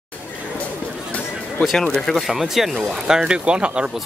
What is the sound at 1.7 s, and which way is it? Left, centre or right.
Speech, centre.